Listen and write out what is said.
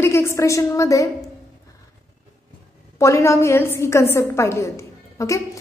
एक्सप्रेशनमध्ये polynomials ही concept पाहिली होती. Okay.